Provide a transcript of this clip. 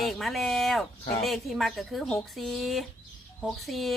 เลขมาแล้ว ครับ เป็นเลขที่มักก็คือ64 64